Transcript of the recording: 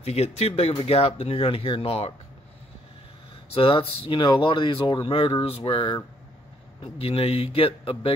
If you get too big of a gap, then you're going to hear knock. So that's, you know, a lot of these older motors where, you know, you get a big